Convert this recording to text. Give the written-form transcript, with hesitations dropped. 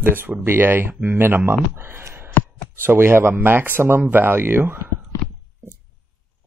This would be a minimum. So we have a maximum value.